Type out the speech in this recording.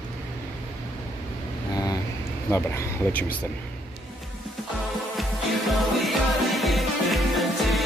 Dobra, lecimy z tym.